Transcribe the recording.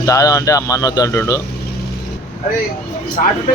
తాదామంటే ఆ మన్న వద్దు అంటుండు. అరే.